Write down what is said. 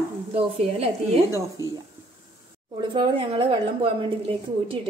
ഇത് ഓഫ് ചെയ്യാം അല്ലേ? തീ ഇത് ഓഫ് ചെയ്യാം. കോളിഫ്ലവർ ഞങ്ങൾ വെള്ളം പോകാൻ വേണ്ടി ഇതിലേക്ക് ഊറ്റിയിട്ട്.